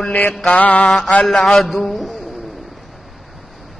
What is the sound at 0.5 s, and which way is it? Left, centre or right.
Mantra, left.